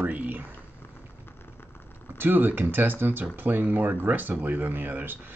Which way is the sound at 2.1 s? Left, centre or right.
Right.